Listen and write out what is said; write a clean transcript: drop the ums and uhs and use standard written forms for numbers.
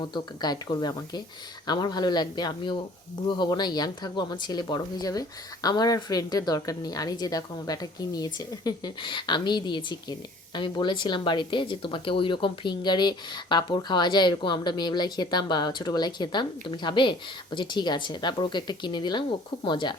মতো গাইড করবে আমাকে, আমার ভালো লাগবে, আমিও বুড়ো হব না, ইয়াং থাকবো, আমার ছেলে বড় হয়ে যাবে, আমার আর ফ্রেন্ডের দরকার নেই। আর এই যে দেখো আমার ব্যাটা কী নিয়েছে, আমিই দিয়েছি কিনে। আমি বলেছিলাম বাড়িতে যে তোমাকে ওই রকম ফিঙ্গারে পাঁপড় খাওয়া যায়, এরকম আমরা মেয়েবেলায় খেতাম বা ছোটোবেলায় খেতাম, তুমি খাবে? বলছে ঠিক আছে। তারপর ওকে একটা কিনে দিলাম, ও খুব মজা।